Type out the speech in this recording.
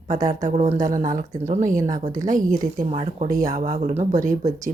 ಪದಾರ್ಥಗಳು ಒಂದಲ್ಲ ನಾಲ್ಕು ತಿಂದ್ರೂ ಏನಾಗೋದಿಲ್ಲ. ಈ ರೀತಿ ಮಾಡಿಕೊಡಿ ಯಾವಾಗಲೂ. ಬರೀ ಬಜ್ಜಿ.